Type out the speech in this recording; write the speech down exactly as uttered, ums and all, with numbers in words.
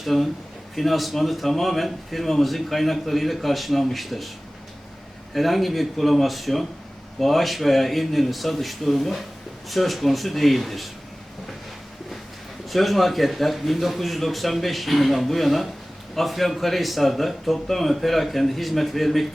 Finansmanı tamamen firmamızın kaynaklarıyla karşılanmıştır. Herhangi bir promosyon, bağış veya indirimli satış durumu söz konusu değildir. Söz Marketler bin dokuz yüz doksan beş yılından bu yana Afyonkarahisar'da toptan ve perakende hizmet vermektedir.